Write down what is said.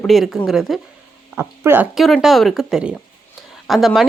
எப்படி இருக்குங்கிறது அப்படி அக்யூரண்ட்டாக அவருக்கு தெரியும். அந்த மணி.